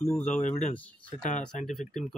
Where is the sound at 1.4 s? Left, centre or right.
Centre.